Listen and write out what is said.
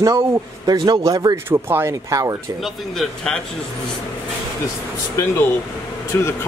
There's no leverage to apply any power to. There's nothing that attaches this spindle to the